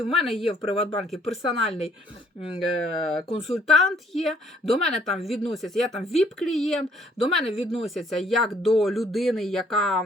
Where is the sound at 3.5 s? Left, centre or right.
Centre.